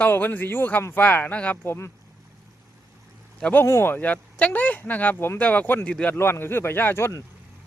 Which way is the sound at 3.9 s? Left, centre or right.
Centre.